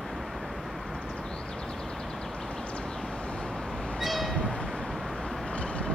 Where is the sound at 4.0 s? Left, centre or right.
Centre.